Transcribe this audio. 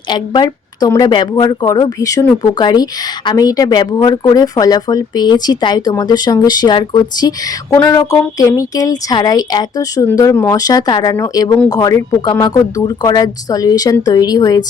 একবার তোমরা ব্যবহার করো, ভীষণ উপকারী। আমি এটা ব্যবহার করে ফলাফল পেয়েছি, তাই তোমাদের সঙ্গে শেয়ার করছি। কোনো রকম কেমিক্যাল ছাড়াই এত সুন্দর মশা তাড়ানো এবং ঘরের পোকামাকড় দূর করার সলিউশন তৈরি হয়েছে।